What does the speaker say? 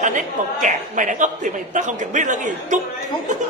Panic một card mày đang up thì mày tao không cần biết là cái gì, cút.